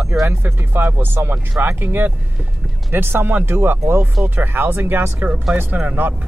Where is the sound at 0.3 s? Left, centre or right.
Right.